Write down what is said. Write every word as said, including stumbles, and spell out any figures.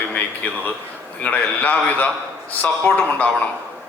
Make ചെയ്യുന്നത്. നിങ്ങളുടെ എല്ലാവിധ സപ്പോർട്ടും ഉണ്ടാവണം.